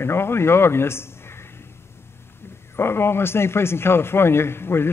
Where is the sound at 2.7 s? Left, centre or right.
Left.